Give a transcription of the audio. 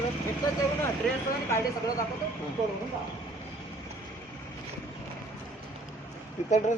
एकच येऊ ना, ड्रेस आणि काढले सगळं दाखवतो, तोडून जा. तिथं ड्रेस.